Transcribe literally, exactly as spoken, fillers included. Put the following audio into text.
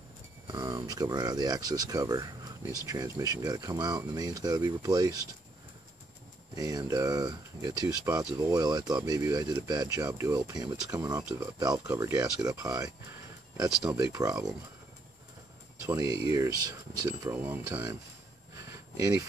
Um, it's coming right out of the access cover. Means the transmission gotta come out and the main's gotta be replaced. And uh, I got two spots of oil. I thought maybe I did a bad job with the oil pan, but it's coming off the valve cover gasket up high. That's no big problem. twenty-eight years. Been sitting for a long time. Anti